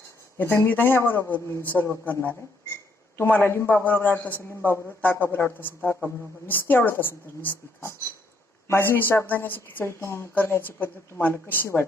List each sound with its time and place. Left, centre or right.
0.3 s a man's voice: left
9.8 s a man's voice: left